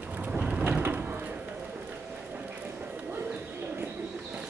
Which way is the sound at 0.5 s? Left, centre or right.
Right.